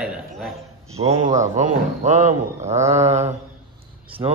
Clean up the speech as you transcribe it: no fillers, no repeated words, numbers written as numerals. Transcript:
Vai. Vamos lá, vamos lá, vamos lá. Senão